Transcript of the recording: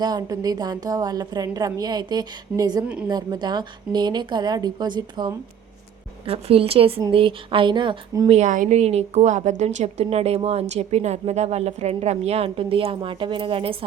అంటుంది. దాంతో వాళ్ళ ఫ్రెండ్ రమ్య అయితే, నిజం నర్మదా, నేనే కదా deposit form fill చేసింది, అయినా మీ ఆయన నీకు అబద్ధం చెప్తున్నాడేమో అని చెప్పి నర్మదా వాళ్ళ ఫ్రెండ్ రమ్య అంటుంది. ఆ మాట వినగానే.